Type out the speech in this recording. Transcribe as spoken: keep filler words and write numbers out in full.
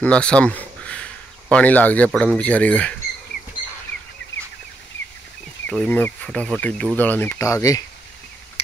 नासम पानी लाग जाए पड़न बेचारी के। तो मैं फटाफट दूध वाला निपटा के।